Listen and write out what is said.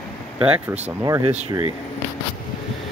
Back for some more history.